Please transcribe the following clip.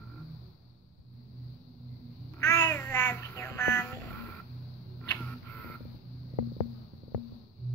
I love you, Mommy.